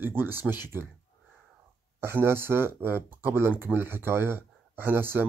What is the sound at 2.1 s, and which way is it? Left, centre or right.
Speech, right.